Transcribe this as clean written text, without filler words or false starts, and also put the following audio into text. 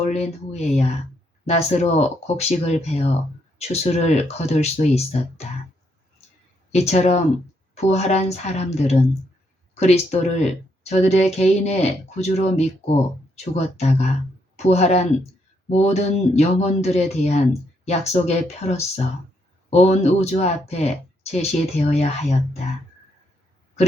올린 후에야 낫으로 곡식을 베어 추수를 거둘 수 있었다. 이처럼 부활한 사람들은 그리스도를 저들의 개인의 구주로 믿고 죽었다가 부활한 모든 영혼들에 대한 약속의 표로서 온 우주 앞에 제시되어야 하였다.